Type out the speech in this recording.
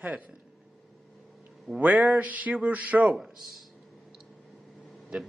Heaven, where she will show us the